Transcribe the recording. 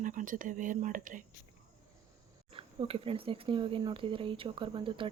ಚೆನ್ನಾಗಿ ಕಾಣಿಸುತ್ತೆ ವೇರ್ ಮಾಡಿದ್ರೆ. Okay friends, next ನೀವು ಏನು ನೋಡ್ತಿದ್ದೀರಾ, ಈ ಚೋಕರ್ ಬಂದು.